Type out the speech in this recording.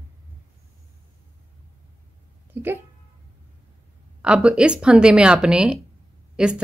ठीक है। अब इस फंदे में आपने इस